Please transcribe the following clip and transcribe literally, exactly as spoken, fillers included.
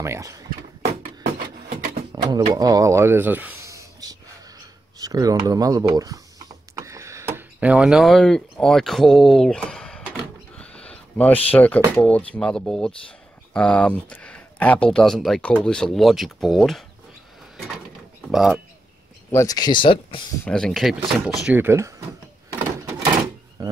Out. I wonder what, oh, hello, there's a screwed onto the motherboard. Now I know I call most circuit boards motherboards. Um, Apple doesn't, they call this a logic board. But let's kiss it, as in keep it simple, stupid.